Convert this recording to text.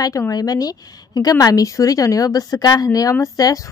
Naitonglaimani hinkhe mami suri tonio bwswka hinui omo se.